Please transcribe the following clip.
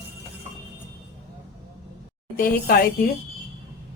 ते हे काळे तीळ.